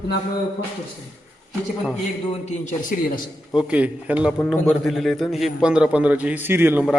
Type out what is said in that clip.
पुन्हा आपलं फॉस्फरस आहे, ह्याचे पण 1, 2, 3, 4 सिरियल असं. ओके, ह्यांना पण नंबर दिलेले आहेत आणि हे 15 15चे हे सिरियल नंबर.